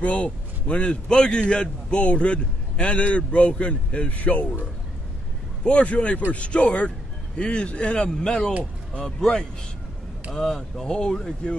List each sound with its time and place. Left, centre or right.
0.0 s a man's voice: left
5.6 s a man's voice: left